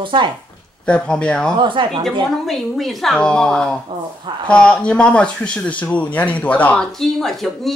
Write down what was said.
在。在旁边啊。哦，在旁边。没上。哦。你妈妈去世的时候年龄多大？